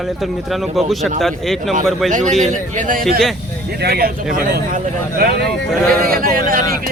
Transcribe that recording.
तर मित्रांनो, बघू शकतात, एक नंबर बैलजोडी आहे. ठीक आहे, हे बघा. तर.